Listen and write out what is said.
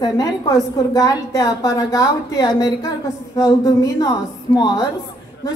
Amerikos, kur galite paragauti Amerikos saldumyno s'mores. Nu,